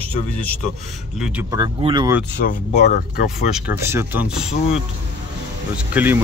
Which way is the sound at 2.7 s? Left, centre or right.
Left.